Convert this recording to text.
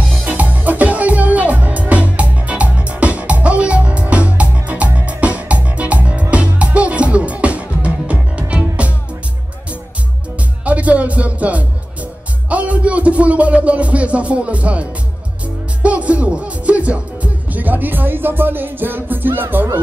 I can't hear you. How are you? Box. At the girls them time. All the beautiful women them down the place of phone time. Box it low. Sit ya. She got the eyes of an angel, pretty like a rose.